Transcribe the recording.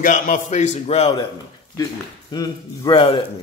Got my face and growled at me, didn't you? You growled at me.